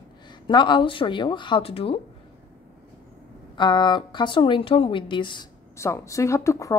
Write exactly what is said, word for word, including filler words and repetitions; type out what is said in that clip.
Now I will show you how to do a custom ringtone with this song. So you have to crop.